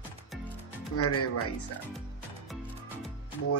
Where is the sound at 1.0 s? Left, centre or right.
Left.